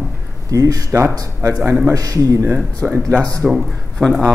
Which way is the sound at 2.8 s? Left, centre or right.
Right.